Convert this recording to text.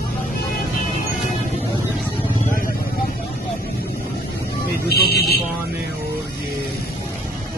ये जूतों की दुकान है और ये।